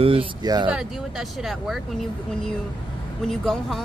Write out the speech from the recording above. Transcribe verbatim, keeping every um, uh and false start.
Yeah. You gotta deal with that shit at work when you when you when you go home.